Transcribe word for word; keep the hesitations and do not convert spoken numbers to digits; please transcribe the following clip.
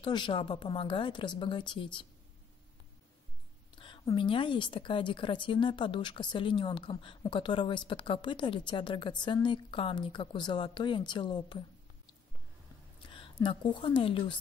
Что жаба помогает разбогатеть. У меня есть такая декоративная подушка с олененком, у которого из-под копыта летят драгоценные камни, как у золотой антилопы. На кухонной люстре.